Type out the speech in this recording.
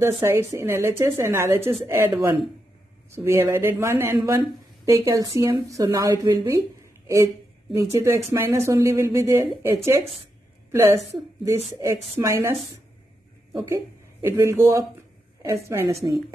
The sides in LHS and RHS add 1. So we have added 1 and 1. Take LCM. So now it will be नीचे तो x minus only will be there, hx plus this x minus, okay, it will go up, s minus नहीं,